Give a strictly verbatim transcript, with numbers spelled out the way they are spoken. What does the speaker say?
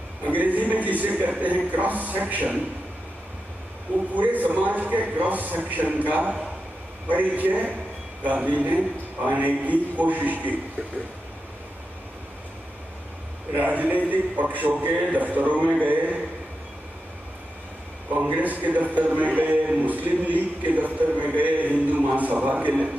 अंग्रेजी में जिसे कहते हैं क्रॉस सेक्शन, वो पूरे समाज के क्रॉस सेक्शन का परिचय गांधी ने पाने की कोशिश की। राजनीतिक पक्षों के दफ्तरों में गए, कांग्रेस के दफ्तर में गए, मुस्लिम लीग के दफ्तर में गए, हिंदू महासभा के।